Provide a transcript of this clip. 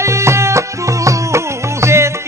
जाइए तू। देश।